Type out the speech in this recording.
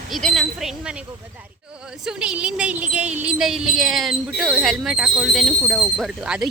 ಇದು ನಮ್ಮ ಫ್ರೆಂಡ್ ಮನೆಗೆ ಹೋಗೋ ದಾರಿ. ಸುಮ್ಮನೆ ಇಲ್ಲಿಂದ ಇಲ್ಲಿಗೆ, ಇಲ್ಲಿಂದ ಇಲ್ಲಿಗೆ ಅಂದ್ಬಿಟ್ಟು ಹೆಲ್ಮೆಟ್ ಹಾಕೊಳ್ದೇನು ಕೂಡ ಹೋಗ್ಬಾರ್ದು. ಅದು.